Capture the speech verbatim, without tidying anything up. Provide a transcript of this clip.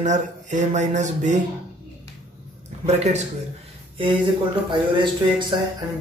येणार a minus b bracket square a is equal to five raise to x आहे आणि.